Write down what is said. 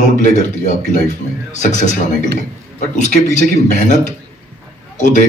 Role play करती है आपकी लाइफ में सक्सेस लाने के लिए, बट उसके पीछे की मेहनत को देख।